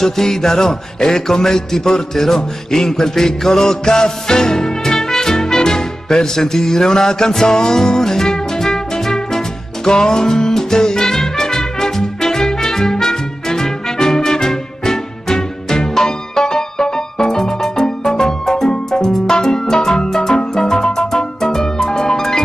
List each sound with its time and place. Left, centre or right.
0.0 s music: centre